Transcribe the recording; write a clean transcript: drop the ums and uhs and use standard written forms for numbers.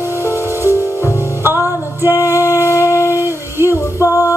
On the day that you were born.